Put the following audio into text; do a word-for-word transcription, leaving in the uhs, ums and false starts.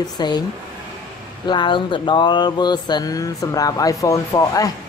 ផ្សេងឡើងទៅដល់ version សម្រាប់ iPhone បួន S។